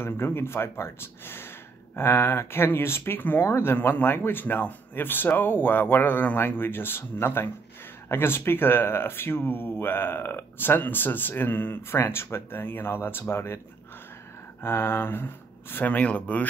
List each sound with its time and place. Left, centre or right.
0.0 s speech: left
14.6 s speech: left